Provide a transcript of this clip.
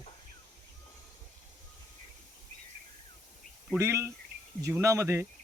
पुढील जीवनामध्ये.